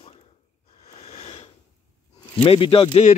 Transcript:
Maybe Doug did.